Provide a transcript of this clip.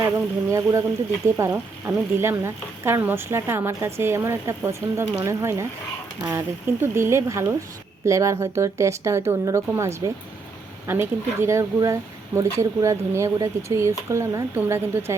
এবং ধনিয়া গুঁড়া কিন্তু দিতে পারো, আমি দিলাম না, কারণ মশলাটা আমার কাছে এমন একটা পছন্দ মনে হয় না। আর কিন্তু দিলে ভালো ফ্লেভার হয়তো, টেস্টটা হয়তো অন্যরকম আসবে। আমি কিন্তু জিরার গুঁড়া, মরিচের গুঁড়া, ধনিয়া গুঁড়া কিছু ইউজ করলাম না। তোমরা কিন্তু চাই।